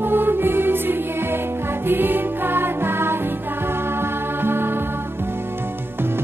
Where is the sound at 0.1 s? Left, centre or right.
Right.